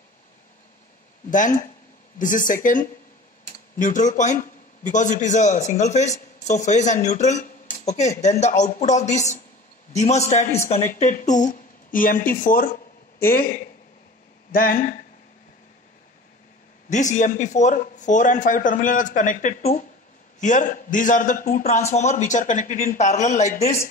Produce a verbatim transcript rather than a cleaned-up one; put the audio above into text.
Then this is second neutral point, because it is a single phase, so phase and neutral. Okay, then the output of this dimmerstat is connected to E M T four A. Then this E M T four, four and five terminal is connected to here. These are the two transformer which are connected in parallel like this.